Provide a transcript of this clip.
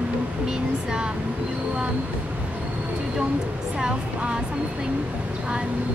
Means you don't sell something.